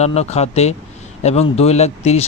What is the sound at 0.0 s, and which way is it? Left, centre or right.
Speech, left.